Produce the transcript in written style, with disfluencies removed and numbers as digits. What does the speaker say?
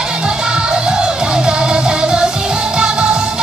るのだ。だから楽しいんだもん。